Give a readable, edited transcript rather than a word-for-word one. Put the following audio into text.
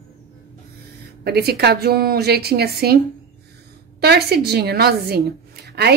Pra ele ficar de um jeitinho assim, torcidinho, nozinho. Aí,